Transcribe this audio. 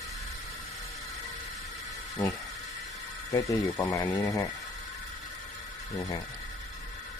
นี่ ก็จะอยู่ประมาณนี้นะฮะ นี่ฮะ